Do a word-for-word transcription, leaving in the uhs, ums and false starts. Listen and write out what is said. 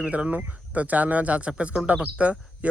मित्रांनो. तर channel channel subscribe करून टाका फक्त.